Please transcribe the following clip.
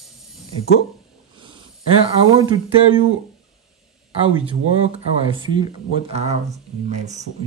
Echo. And I want to tell you how it works, how I feel, what I have in my